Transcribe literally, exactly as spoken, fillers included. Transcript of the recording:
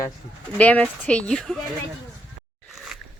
Damage થઈ ગયું.